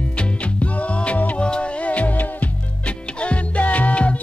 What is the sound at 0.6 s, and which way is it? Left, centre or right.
Music, left.